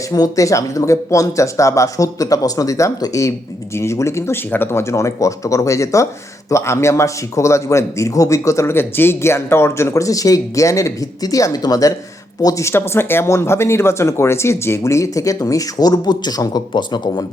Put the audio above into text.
মুহূর্তে এসে আমি যদি তোমাকে 50টা বা 70টা প্রশ্ন দিতাম, তো এই জিনিসগুলি কিন্তু শেখাটা তোমার জন্য অনেক কষ্টকর হয়ে যেত। তো আমি আমার শিক্ষকতা জীবনের দীর্ঘ অভিজ্ঞতার লোকে যেই জ্ঞানটা অর্জন করেছি, সেই জ্ঞানের ভিত্তিতেই আমি তোমাদের 25টা প্রশ্ন এমনভাবে নির্বাচন করেছি যেগুলি থেকে তুমি সর্বোচ্চ সংখ্যক প্রশ্ন কমন।